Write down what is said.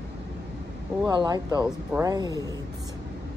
Oh, I like those braids.